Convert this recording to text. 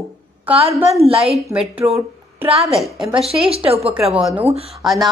Carbon light metro travel ಎಂಬ ಶ್ರೇಷ್ಠ ಉಪಕ್ರಮವನ್ನು.